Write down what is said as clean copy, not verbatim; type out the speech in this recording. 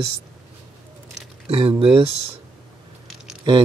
And this. And